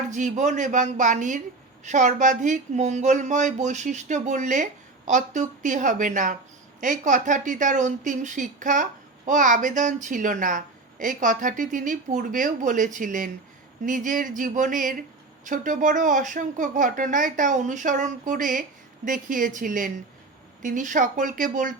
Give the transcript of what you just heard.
জীবন এবং বাণীর সর্বাধিক মঙ্গলময় বৈশিষ্ট্য বললে অত্যুক্তি হবে না। এই কথাটি তার অন্তিম শিক্ষা ও আবেদন ছিল না। এই কথাটি তিনি পূর্বেও বলেছিলেন। নিজের জীবনের ছোট বড় অসংখ্য ঘটনায় তা অনুসরণ করে দেখিয়েছিলেন। তিনি সকলকে বলতেন।